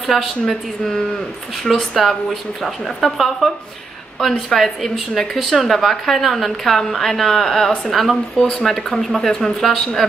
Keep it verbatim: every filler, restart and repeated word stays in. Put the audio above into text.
Flaschen mit diesem Verschluss da, wo ich einen Flaschenöffner brauche. Und ich war jetzt eben schon in der Küche und da war keiner. Und dann kam einer äh, aus den anderen Büros und meinte, komm, ich mach dir jetzt mal einen Flaschen, äh,